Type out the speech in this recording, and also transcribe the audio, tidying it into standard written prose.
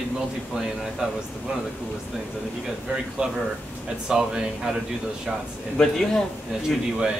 Multiplane, I thought was one of the coolest things. I think you got very clever at solving how to do those shots in a 2D way.